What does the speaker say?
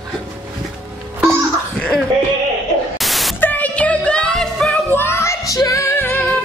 Thank you guys for watching.